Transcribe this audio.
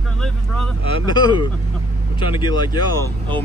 Living, brother. I know. I'm trying to get like y'all. Oh.